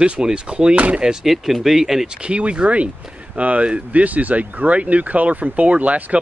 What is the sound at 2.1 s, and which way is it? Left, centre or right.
Speech, right.